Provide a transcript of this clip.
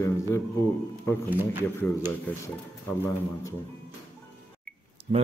Bu bakımı yapıyoruz arkadaşlar. Allah'a emanet olun.